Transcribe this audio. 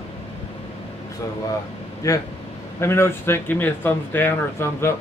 So, yeah. Let me know what you think. Give me a thumbs down or a thumbs up.